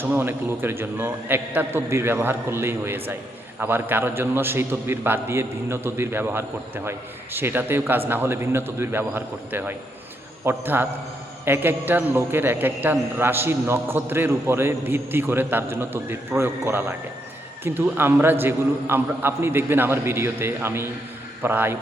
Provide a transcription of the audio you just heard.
সময় অনেক লোকের জন্য একটা তদবির ব্যবহার করলেই হয়ে যায়, আবার কারোর জন্য সেই তদবির বাদ দিয়ে ভিন্ন তদবির ব্যবহার করতে হয়, সেটাতেও কাজ না হলে ভিন্ন তদবির ব্যবহার করতে হয়। অর্থাৎ এক একটা লোকের এক একটা রাশির নক্ষত্রের উপরে ভিত্তি করে তার জন্য তদবির প্রয়োগ করা লাগে। কিন্তু আমরা আপনি দেখবেন আমার ভিডিওতে আমি প্রায়